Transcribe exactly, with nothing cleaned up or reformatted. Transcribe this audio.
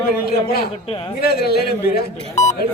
போடா. இங்கே லேனம்.